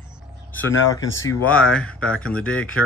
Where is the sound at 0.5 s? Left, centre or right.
Centre.